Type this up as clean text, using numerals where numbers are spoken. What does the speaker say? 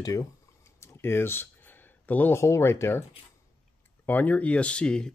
Do is the little hole right there on your ESC.